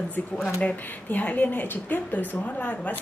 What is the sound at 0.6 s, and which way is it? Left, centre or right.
Speech, left.